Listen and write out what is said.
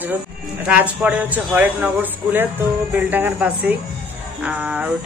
রাজ পড়ে হচ্ছে হরেকনগর স্কুলে, তো বেলডাঙ্গার পাশেই। আর ওটা।